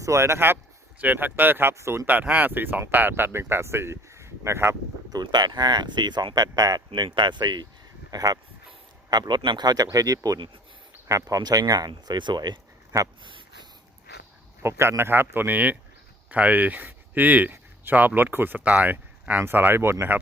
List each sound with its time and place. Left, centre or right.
0.0 s speech: right
2.0 s speech: centre
5.1 s speech: right
8.1 s speech: right
11.9 s speech: right
13.2 s a sound: right
14.6 s speech: right